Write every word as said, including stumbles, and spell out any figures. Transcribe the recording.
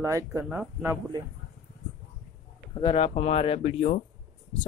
Like करना ना भूलें। अगर आप हमारा वीडियो।